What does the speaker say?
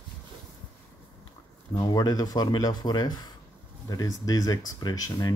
Now what is the formula for F? That is this expression.